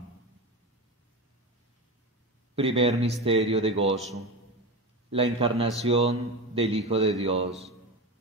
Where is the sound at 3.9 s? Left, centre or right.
Centre.